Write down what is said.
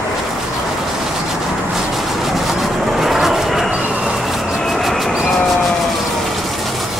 (no speech)